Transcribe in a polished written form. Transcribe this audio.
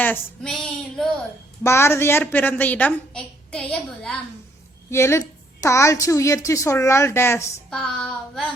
மேலூர். பாரதியார் பிறந்த இடம்? எட்டயபுரம். எழு தாழ்ச்சி உயர்ச்சி சொல்லால் டேஸ். பாவம்.